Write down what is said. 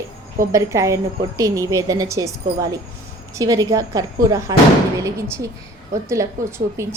కొబ్బరికాయను కొట్టి నివేదన చేసుకోవాలి. చివరిగా కర్పూర హారతిని వెలిగించి ఒత్తులకు చూపించి.